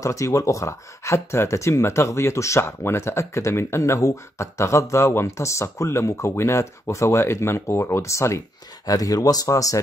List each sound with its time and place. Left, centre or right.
0.0 s speech: left
8.8 s speech: left